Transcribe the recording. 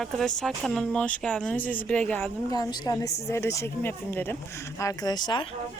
Arkadaşlar, kanalıma hoş geldiniz. 101'e geldim. Gelmişken de sizlere de çekim yapayım dedim. Arkadaşlar.